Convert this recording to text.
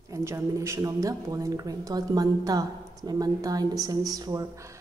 And germination of the pollen grain. Tua manta, manta in the sense for.